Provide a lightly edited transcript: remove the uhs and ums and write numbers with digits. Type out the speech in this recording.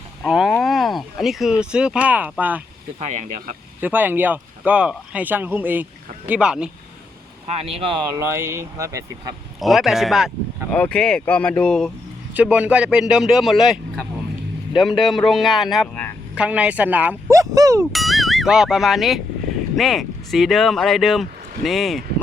อ๋อ อันนี้คือซื้อผ้ามา ซื้อผ้าอย่างเดียวครับ ซื้อผ้าอย่างเดียว ก็ให้ช่างหุ้มเอง ครับ กี่บาทนี่ ผ้านี้ก็180ครับ 180 บาท ครับ โอเค ก็มาดูชุดบนก็จะเป็นเดิมๆหมดเลย ครับผม เดิมๆโรงงานครับ โรงงาน ข้างในสนามวู้ฮู้ก็ประมาณนี้ นี่ สีเดิมอะไรเดิม นี่